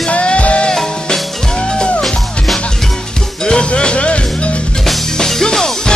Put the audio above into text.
Yeah. Hey, hey, hey. Come on.